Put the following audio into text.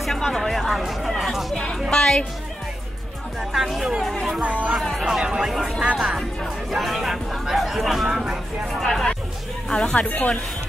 ไป เหลือตังค์อยู่225 บาท เอาละค่ะทุกคน